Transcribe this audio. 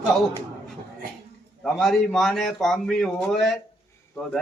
તમારી માને પામવી હોય તો.